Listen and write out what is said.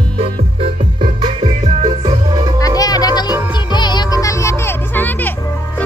Ade, ada kelinci, Dek. Yuk kita lihat, Dek. Di sana, Dek.